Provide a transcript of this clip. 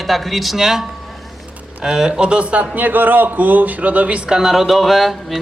Tak licznie. Od ostatniego roku środowiska narodowe,